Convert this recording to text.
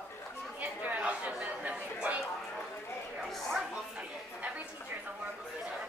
You give direction, but then we take. You're a horrible student. Every teacher is a horrible student.